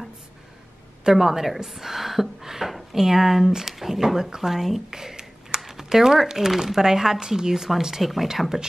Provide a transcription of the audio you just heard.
Thermometers. And okay, they look like, there were 8, but I had to use one to take my temperature.